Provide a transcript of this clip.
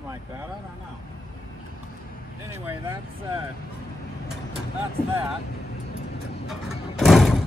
Like that, I don't know. Anyway, that's that.